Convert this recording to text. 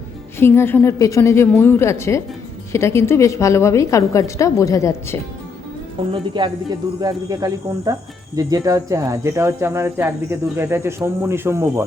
সিংহাসনের পেছনে যে ময়ূর আছে সেটা কিন্তু বেশ ভালোভাবেই কারুকার্যটা বোঝা যাচ্ছে। অন্যদিকে একদিকে দুর্গা একদিকে কালী, কোনটা? যেটা হচ্ছে, হ্যাঁ, যেটা হচ্ছে আপনার হচ্ছে একদিকে দুর্গা, এটা হচ্ছে শম্ভু নিশম্ভু বধ।